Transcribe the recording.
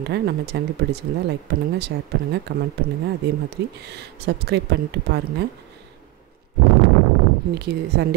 நம்ம சேனல் பிடிச்சிருந்தால் லைக் பண்ணுங்கள், ஷேர் பண்ணுங்கள், கமெண்ட் பண்ணுங்கள். அதே மாதிரி சப்ஸ்கிரைப் பண்ணிட்டு பாருங்கள். இன்றைக்கி சண்டே.